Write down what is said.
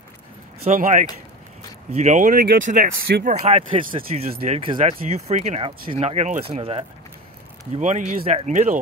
So I'm like, you don't want to go to that super high pitch that you just did, because that's you freaking out. She's not going to listen to that. You want to use that middle.